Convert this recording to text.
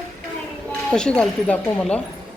कशी घालते दाखव मला.